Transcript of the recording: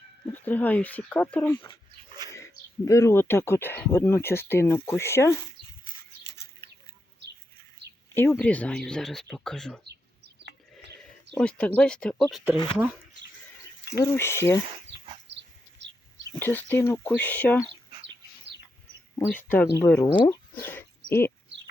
Обстригаю сікатором, беру отак от одну частину куща і обрізаю, зараз покажу. Ось так, бачите, обстригла. Беру ще частину куща. Ось так беру і